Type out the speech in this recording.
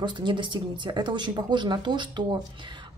Просто не достигнете. Это очень похоже на то, что